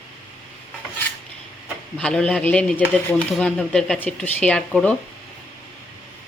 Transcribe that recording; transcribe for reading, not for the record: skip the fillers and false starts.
ভালো লাগলে নিজেদের বন্ধুবান্ধবদের কাছে একটু শেয়ার করো।